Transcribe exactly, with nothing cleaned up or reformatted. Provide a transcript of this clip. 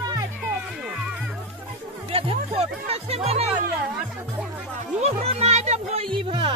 बेधे फोटो कैसे बनाइए? मुहरो ना देब होई भा।